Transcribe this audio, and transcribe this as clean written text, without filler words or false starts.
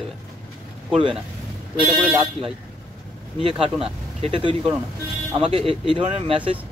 দেবে, করবে না। তো এটা করে লাভ কী ভাই? নিজে খাটো না, খেটে তৈরি করো না। আমাকে এই ধরনের মেসেজ।